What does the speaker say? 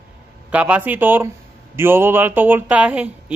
Capacitor, diodo de alto voltaje.